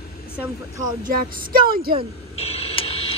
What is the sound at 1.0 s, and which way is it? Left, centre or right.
Speech, right.